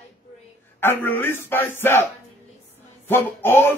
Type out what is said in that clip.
and release myself from all